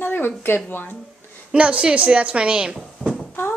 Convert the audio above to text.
Another good one. No, seriously, that's my name. Oh.